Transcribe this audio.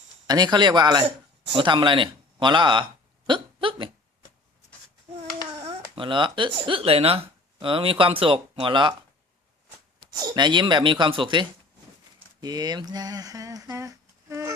อันนี้เขาเรียกว่าอะไร หนูทำอะไรเนี่ย หัวเราะเหรอฮึกฮึกเนี่ย หัวเราะอึกอึกเลยเนาะเออมีความสุขหัวเราะ ไหนยิ้มแบบมีความสุขสิ ยิ้ม